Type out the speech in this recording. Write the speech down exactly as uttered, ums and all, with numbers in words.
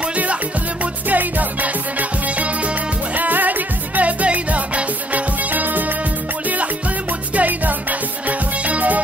قولي الحق الموت كاينه وهذيك سبابينه، قولي الحق الموت كاينه.